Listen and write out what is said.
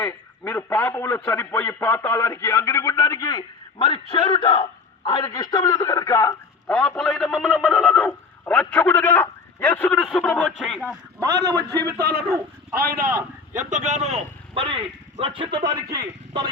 మీరు పాపములో చనిపోయి పాతాళానికి అగ్నిగుండానికి మరి చేరుట ఆయనకి ఇష్టం లేదు కనుక పాపులైన మమ్మలను రక్షకుడుగా యేసుక్రీస్తు ప్రభు వచ్చి మానవ జీవితాలను ఆయన ఎంతగానో మరి రక్షించడానికి తన.